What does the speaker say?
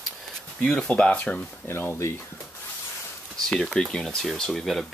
Beautiful bathroom in all the CedarCreek units here. So we've got a